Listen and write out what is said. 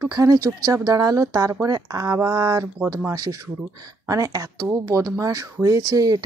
একটুখানি চুপচাপ দাঁড়ালো, তারপরে আবার বদমাশি শুরু। মানে এত বদমাশ হয়েছে। এটা।